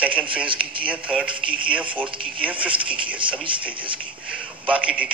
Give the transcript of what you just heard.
Second phase की की है, थर्ड की की है, फोर्थ की की है, फिफ्थ की की है, सभी स्टेजेस की। बाकी।